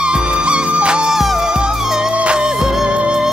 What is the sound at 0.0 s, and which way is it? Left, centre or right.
Music, centre.